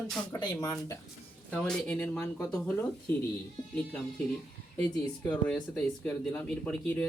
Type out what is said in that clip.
সংখ্যাটা এই মানটা, তাহলে এন এর মান কত হলো? 3, লিখলাম 3। এই যে স্কোয়ার রয়েছে তাই স্কোয়ার দিলাম। এরপরে কি রয়েছে?